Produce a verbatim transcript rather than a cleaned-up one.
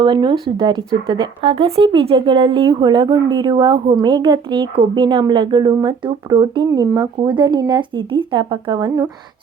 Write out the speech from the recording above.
ಸುಧಾರಿಸುತ್ತದೆ. ಅಗಸೆ ಬೀಜಗಳಲ್ಲಿ ಒಳಗೊಂಡಿರುವ ಒಮೆಗಾ ತ್ರೀ ಕೊಬ್ಬಿನಾಮ್ಲಗಳು ಮತ್ತು ಪ್ರೋಟೀನ್ ನಿಮ್ಮ ಕೂದಲಿನ ಸ್ಥಿತಿಸ್ಥಾಪಕತ್ವವನ್ನು.